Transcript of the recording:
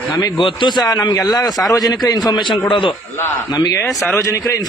ನಮಗೆ ಗೊತ್ತು ಸರ್, ನಮಗೆಲ್ಲ ಸಾರ್ವಜನಿಕರೇ ಇನ್ಫಾರ್ಮೇಶನ್ ಕೊಡೋದು. ನಮಗೆ ಸಾರ್ವಜನಿಕರೇ.